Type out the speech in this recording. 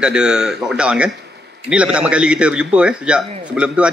Kita ada lockdown kan. Inilah pertama kali kita berjumpa sejak sebelum tu.